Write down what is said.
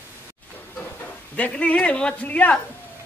देखली ही मछलिया।